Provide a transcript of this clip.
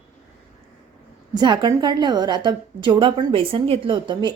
झाकण काढल्यावर आता जेवढं आपण बेसन घेतलं होतं, मी